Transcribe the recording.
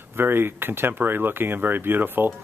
Very contemporary looking and very beautiful.